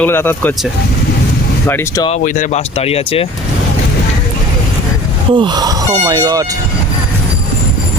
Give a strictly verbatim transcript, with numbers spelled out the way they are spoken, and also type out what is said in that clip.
ওগুলো যাতায়াত করছে। গাড়ি স্টপ, ওই ধারে বাস দাঁড়িয়ে আছে। ও মাই গড।